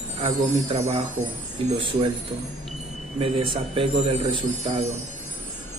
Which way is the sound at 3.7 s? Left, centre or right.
Right.